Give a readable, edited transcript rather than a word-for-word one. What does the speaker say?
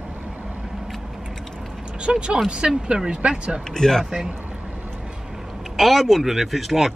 Sometimes simpler is better, I think. I'm wondering if it's like